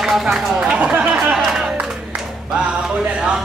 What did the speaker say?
អសាទរ បាទអរគុណអ្នកនរ។